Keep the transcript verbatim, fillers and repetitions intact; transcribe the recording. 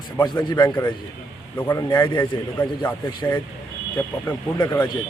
सभासदांची बँक करायची, लोकांना न्याय द्यायचे, लोकांच्या ज्या अपेक्षा आहेत त्या आपण पूर्ण करायचे आहेत.